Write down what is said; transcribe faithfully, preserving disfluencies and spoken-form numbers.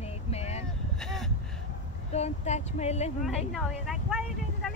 Man. Don't touch my lemonade. I know. He's like, why are you drinking the